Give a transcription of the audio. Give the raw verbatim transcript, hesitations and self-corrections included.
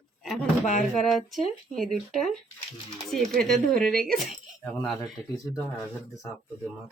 এখন বার করা হচ্ছে ইঁদুরটা, চেপে তো ধরে রেখেছে। এখন আধারটা কিছু তো আধার দিয়ে সাফ করে।